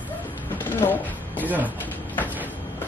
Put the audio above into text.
No. You don't.